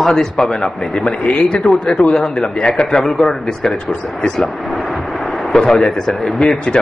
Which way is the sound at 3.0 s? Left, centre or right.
Centre.